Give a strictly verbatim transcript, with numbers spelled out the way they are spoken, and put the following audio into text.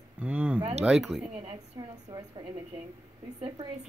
Mm, Rather likely. Than using an external source for imaging, luciferase.